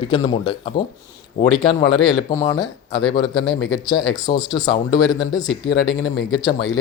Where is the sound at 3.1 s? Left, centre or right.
Centre.